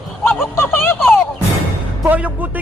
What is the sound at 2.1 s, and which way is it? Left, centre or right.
Speech, centre.